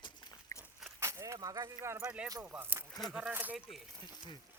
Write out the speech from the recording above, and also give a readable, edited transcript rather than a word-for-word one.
ಏ ಮಗ ಗೀಗ ಅನ್ಬೇಡ್ಲೇ, ಬಾ, ಉತ್ತರ ಕರ್ನಾಟಕ ಐತಿ.